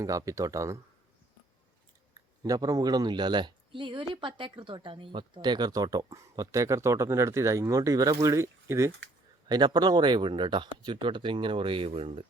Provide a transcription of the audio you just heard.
കാപ്പിത്തോട്ടാണ്. ഇതിന്റെ അപ്പുറം വീടൊന്നുമില്ല അല്ലേ? ഇല്ല, ഇതൊരു 10 ഏക്കർ തോട്ടാണ്. 10 ഏക്കർ തോട്ടം. 10 ഏക്കർ തോട്ടത്തിന്റെ അടുത്ത് ഇതാ ഇങ്ങോട്ട് ഇവരെ വീട് ഇത്. അതിന്റെ അപ്പുറം കുറേ വീടുണ്ട് കേട്ടോ. ചുറ്റുവട്ടത്തിൽ ഇങ്ങനെ കുറേ വീടുണ്ട്.